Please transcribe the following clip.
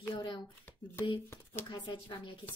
Biorę, by pokazać Wam, jakie